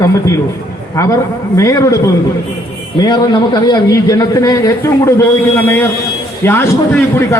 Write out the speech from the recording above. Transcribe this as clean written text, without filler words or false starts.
കമ്മിറ്റിയിലൂടെ അവർ മേയറുടെ പ്രതിനിധി. മേയർ നമുക്കറിയാം, ഈ ജനത്തിനെ ഏറ്റവും കൂടുതൽ ഉപയോഗിക്കുന്ന മേയർ ഈ ആശുപത്രിയിൽ കൂടി.